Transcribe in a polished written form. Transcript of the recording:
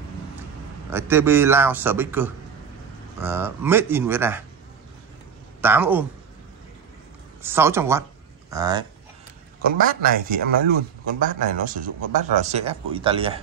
Đấy, TB Loud Speaker. Made in USA. 8 ohm, 600W. Đấy. Con bát này thì em nói luôn, con bát này nó sử dụng con bát RCF của Italia.